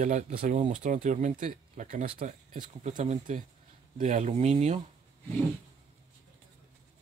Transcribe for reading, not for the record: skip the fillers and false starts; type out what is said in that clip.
Ya les habíamos mostrado anteriormente, la canasta es completamente de aluminio.